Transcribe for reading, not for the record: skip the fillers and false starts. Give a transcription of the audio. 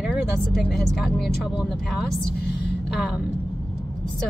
That's the thing that has gotten me in trouble in the past. So.